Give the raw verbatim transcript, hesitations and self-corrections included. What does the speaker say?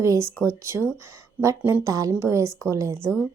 వేసుకోవచ్చు, బట్ నేను తాలింపు వేసుకోలేదు.